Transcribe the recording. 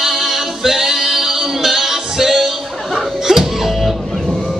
Found myself.